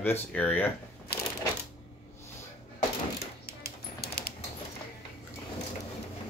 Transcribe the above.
This area.